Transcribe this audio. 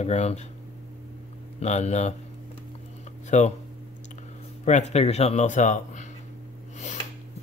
Milligrams. Not enough. So we're gonna have to figure something else out.